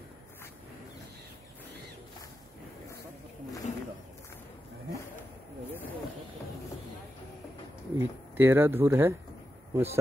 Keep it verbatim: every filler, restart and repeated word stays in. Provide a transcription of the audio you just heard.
ये तेरह धूर है।